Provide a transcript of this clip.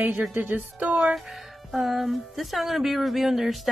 Major Digistore. This time I'm going to be reviewing their